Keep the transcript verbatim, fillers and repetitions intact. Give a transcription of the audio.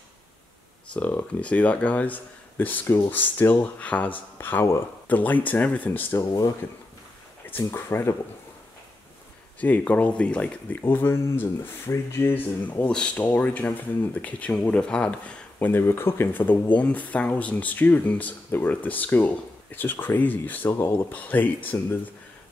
So can you see that, guys? This school still has power. The lights and everything's still working. It's incredible. So yeah, you've got all the like the ovens and the fridges and all the storage and everything that the kitchen would have had when they were cooking for the one thousand students that were at this school. It's just crazy. You've still got all the plates and the,